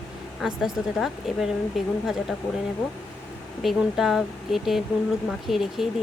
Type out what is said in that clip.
আস্তে আস্তে হতে থাক। এবার আমি বেগুন ভাজাটা করে নেব। বেগুনটা কেটে নুন হলুদ মাখিয়ে রেখেই দিয়ে।